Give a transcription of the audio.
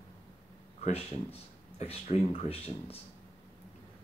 Christians, extreme Christians.